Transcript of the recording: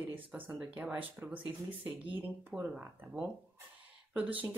Endereço passando aqui abaixo para vocês me seguirem por lá, tá bom? Produtinho.